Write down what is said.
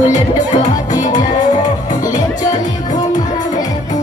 Bullet पहुंची जा ले चली घुमावे।